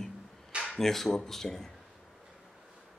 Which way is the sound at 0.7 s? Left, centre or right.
Centre.